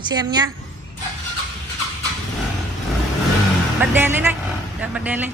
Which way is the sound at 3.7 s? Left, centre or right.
Centre.